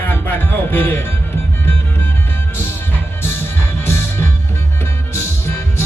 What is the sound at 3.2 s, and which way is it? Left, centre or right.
Music, left.